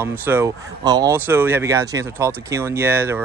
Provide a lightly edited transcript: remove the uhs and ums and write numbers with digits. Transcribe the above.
Also, have you got a chance to talk to Keelan yet, or